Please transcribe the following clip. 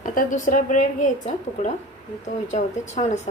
आता दुसरा ब्रेड घ्यायचा तुकडा, तो ह्याच्यावरती छान असा.